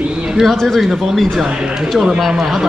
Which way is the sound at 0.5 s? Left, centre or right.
Centre.